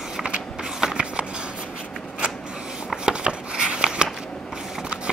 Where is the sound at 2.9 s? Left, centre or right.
Centre.